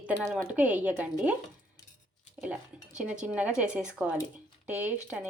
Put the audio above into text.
విత్తనాలు మటుకు వేయకండి. ఇలా చిన్న చిన్నగా చేసేసుకోవాలి. టేస్ట్ అనేది.